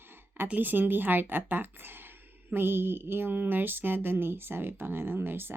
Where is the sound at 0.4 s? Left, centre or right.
Right.